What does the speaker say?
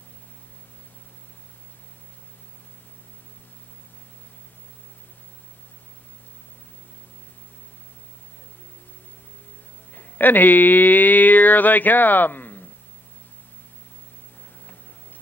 And here they come.